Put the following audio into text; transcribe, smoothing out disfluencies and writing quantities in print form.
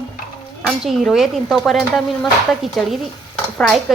आमचे हिरो येतील तोपर्यंत मी मस्त खिचडी फ्राय.